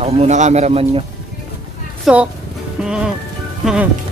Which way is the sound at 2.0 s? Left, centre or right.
Centre.